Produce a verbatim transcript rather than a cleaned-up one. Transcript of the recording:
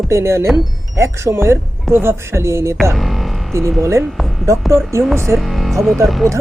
টেনে আনেন এক সময়ের প্রভাবশালী এই নেতা। তিনি বলেন, ডক্টর ইউনূসের ক্ষমতার প্রধান।